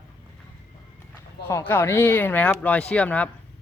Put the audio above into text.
ของเก่านี่เห็นไหมครับ รอยเชื่อมนะครับ